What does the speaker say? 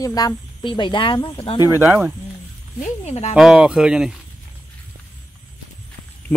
ខ្ញុំដាំពីរបីដើមទៅដល់ ពីរបីដើម នេះមួយដើម អូឃើញនេះ។